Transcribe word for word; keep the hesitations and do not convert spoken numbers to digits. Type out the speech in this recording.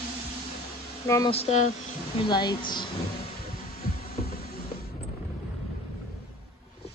Normal stuff, your lights.